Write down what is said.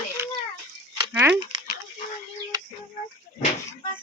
Ha?